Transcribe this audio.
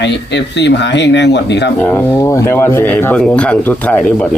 ให้เอฟซีมหาเฮงแน่งวดนี้ครับ โอ้ย แต่ว่าสิให้เบิ่งครั้งสุดท้ายได้บัดนี้